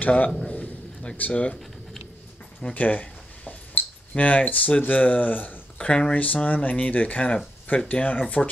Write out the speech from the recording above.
Top, like so. Okay. Now I slid the Crownrace on. I need to kind of put it down.